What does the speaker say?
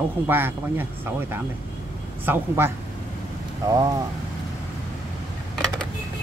603 các bác nhá, 628 đây, 603. Đó.